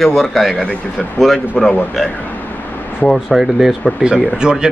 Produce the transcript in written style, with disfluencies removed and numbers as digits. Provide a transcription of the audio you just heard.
Work आएगा देखिए sir, पूरा की पूरा वर्क आएगा। Four side lace पट्टी भी है। जॉर्जेट।